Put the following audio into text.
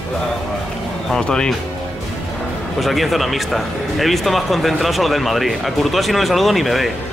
Vamos, Toni. Pues aquí en zona mixta. He visto más concentrados a los del Madrid. A Courtois si no le saludo ni me ve.